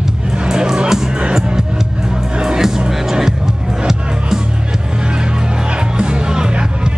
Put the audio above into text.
Thanks for mentioning it.